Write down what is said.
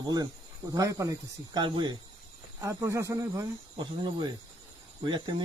বলেন। ভয়ে পালাইতেছি। কার বইয়ে? আর প্রশাসনের ভয়ে। প্রশাসনের বইয়ে। ওই একটা।